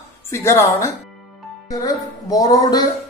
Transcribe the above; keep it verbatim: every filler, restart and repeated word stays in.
Figure ആണ്. Borrowed.